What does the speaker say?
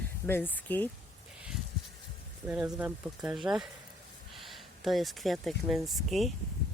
Męski. Zaraz Wam pokażę. To jest kwiatek męski.